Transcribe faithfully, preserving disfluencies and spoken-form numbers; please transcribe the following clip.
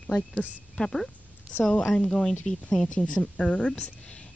like this pepper. So I'm going to be planting some herbs.